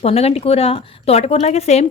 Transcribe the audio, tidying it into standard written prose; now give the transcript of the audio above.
పొన్నగంటి కూర తోటకూరలాగే సేమ్.